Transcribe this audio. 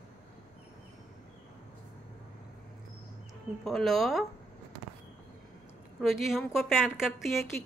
बोलो, रोजी हमको प्यार करती है कि?